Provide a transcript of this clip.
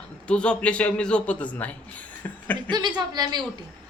तू झोपल्याशिवाय मी झोपतच नाही. तुम्ही झोपल्या मी उठीन.